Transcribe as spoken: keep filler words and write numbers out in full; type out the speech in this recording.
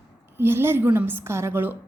ಎಲ್ಲರಿಗೂ ನಮಸ್ಕಾರಗಳು.